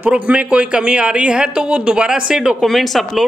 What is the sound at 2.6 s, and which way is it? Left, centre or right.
Speech, centre.